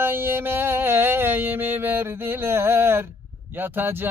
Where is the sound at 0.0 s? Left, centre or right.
Right.